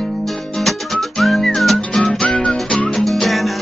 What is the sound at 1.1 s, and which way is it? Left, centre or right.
Whistling, centre.